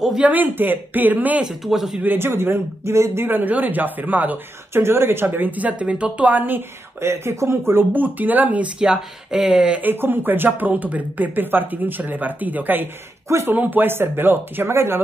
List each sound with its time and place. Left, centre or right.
0.2 s speech: right
1.4 s speech: centre
2.0 s speech: right
2.8 s speech: right
3.3 s speech: right
4.7 s speech: right
5.6 s a woman's voice: right
7.0 s speech: right
7.9 s speech: right
8.7 s speech: centre
9.8 s speech: right